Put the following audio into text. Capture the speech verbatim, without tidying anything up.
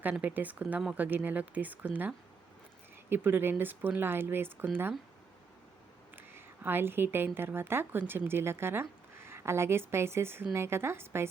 పక్కన పెట్టేసుకుందాం, ఒక గిన్నెలోకి తీసుకుందాం. ఇప్పుడు రెండు స్పూన్ల ఆయిల్ వేసుకుందాం. ఆయిల్ హీట్ అయిన తర్వాత కొంచెం జీలకర్ర, అలాగే స్పైసెస్ ఉన్నాయి కదా, స్పైసెస్.